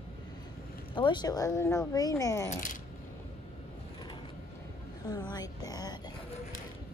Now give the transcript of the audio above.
I wish it wasn't no V-neck. I don't like that.